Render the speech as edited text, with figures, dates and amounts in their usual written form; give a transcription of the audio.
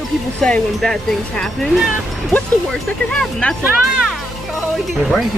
People say when bad things happen. What's the worst that could happen? That's all. Right.